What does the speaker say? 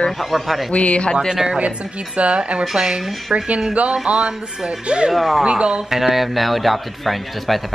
We're putting. We had dinner, we had some pizza, and we're playing freaking golf on the Switch. Yeah. We golf. And I have now adopted French, despite the fact